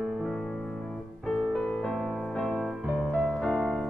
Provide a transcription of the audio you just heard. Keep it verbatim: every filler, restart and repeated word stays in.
(no speech)